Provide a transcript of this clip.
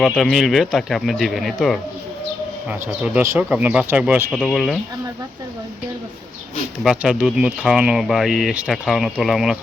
বার্তা মিলবে তাকে আপনি দিবেন, এই তো? আচ্ছা, তো দর্শক, আপনার বাচ্চার বয়স কত বললেন? আমার বাচ্চার বয়স 1.5 বছর। তো বাচ্চার দুধ মুধ খাওয়ানো বা এই এক্সট্রা খাওয়ানো, তোলা মোলা।